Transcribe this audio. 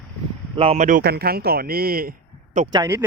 เรามาดูกันครั้งก่อนนี่ตกใจนิด